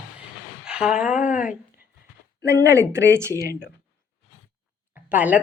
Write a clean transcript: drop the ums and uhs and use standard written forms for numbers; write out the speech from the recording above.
Hi, നിങ്ങൾ ഇത്രേ ചെയ്യണ്ടു. പല.